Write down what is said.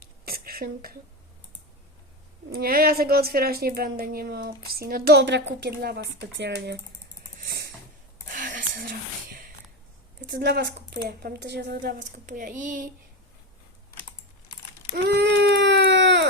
Skrzynka. Nie, ja tego otwierać nie będę, nie ma opcji. No dobra, kupię dla was specjalnie. Ach, co zrobię? Ja to dla was kupuję. Pamiętajcie, ja to dla was kupuję. I.